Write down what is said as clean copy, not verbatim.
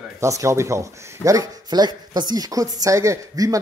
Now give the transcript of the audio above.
Das glaube ich auch. Erich, vielleicht, dass ich kurz zeige, wie man